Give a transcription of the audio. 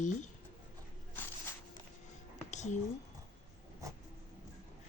Q.